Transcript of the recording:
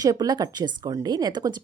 షేపుల్లో cut చేసుకోండి. నేనైతే కొంచెం.